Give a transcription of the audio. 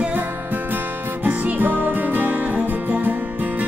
足を踏まれた。